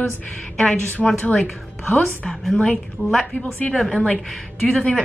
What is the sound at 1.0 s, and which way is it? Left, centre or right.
A woman's voice, centre.